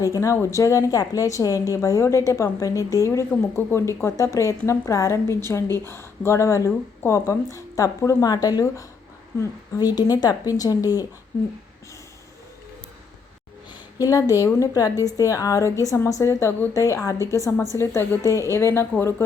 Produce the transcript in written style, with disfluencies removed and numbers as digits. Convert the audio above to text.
ఉద్యోగానికి అప్లై చేయండి, బయోడేటా పంపండి, దేవుడికి మొక్కుకోండి, కొత్త ప్రయత్నం ప్రారంభించండి. గొడవలు, కోపం, తప్పుడు మాటలు వీటిని తప్పించండి. ఇలా దేవుణ్ణి ప్రార్థిస్తే ఆరోగ్య సమస్యలు తగ్గుతాయి, ఆర్థిక సమస్యలు తగ్గుతాయి. ఏవైనా కోరుకు.